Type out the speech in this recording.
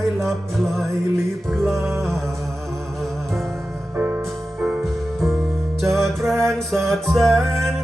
ลับไกลลิบลา จากแรงสาดแสง